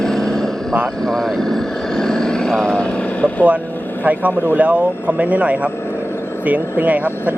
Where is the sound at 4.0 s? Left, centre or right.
Right.